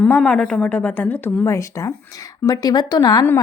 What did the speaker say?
ಅಮ್ಮ ಮಾಡೋ ಟೊಮೆಟೊ ಬಾತ್ ಅಂದರೆ ತುಂಬ ಇಷ್ಟ. ಬಟ್ ಇವತ್ತು ನಾನು.